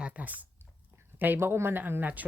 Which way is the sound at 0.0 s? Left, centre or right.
Right.